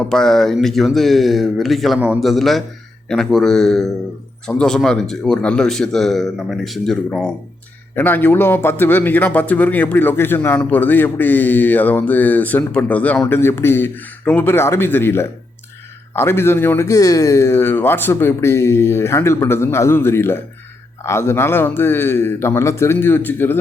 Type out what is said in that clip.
இன்றைக்கி வந்து வெள்ளிக்கிழமை வந்ததில் எனக்கு ஒரு சந்தோஷமாக இருந்துச்சு. ஒரு நல்ல விஷயத்த நம்ம இன்றைக்கி செஞ்சுருக்குறோம். ஏன்னா அங்கே உள்ளவன் 10 பேர் நிற்கிறான், 10 பேருக்கும் எப்படி லொக்கேஷன் அனுப்புறது, எப்படி அதை வந்து சென்ட் பண்ணுறது, அவன்கிட்டருந்து எப்படி, ரொம்ப பேருக்கு அரபி தெரியல, அரபி தெரிஞ்சவனுக்கு வாட்ஸ்அப் எப்படி ஹேண்டில் பண்ணுறதுன்னு அதுவும் தெரியல. அதனால் வந்து நம்ம எல்லாம் தெரிஞ்சு வச்சுக்கிறது.